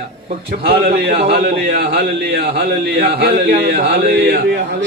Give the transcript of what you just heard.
Hallelujah, hallelujah, hallelujah, hallelujah, hallelujah, hallelujah.